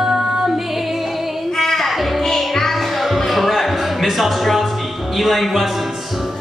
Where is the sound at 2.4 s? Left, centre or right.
Centre.